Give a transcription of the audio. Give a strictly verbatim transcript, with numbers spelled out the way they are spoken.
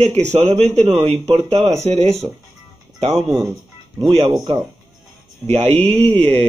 Que solamente nos importaba hacer eso. Estábamos muy abocados. De ahí. Eh,